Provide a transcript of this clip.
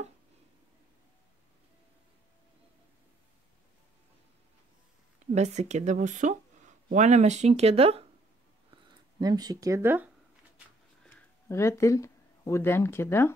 بس كده. بصوا وأنا ماشيين كده نمشي كده لغاية الودان كده.